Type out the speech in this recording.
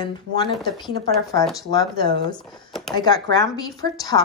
And one of the peanut butter fudge, love those. I got ground beef for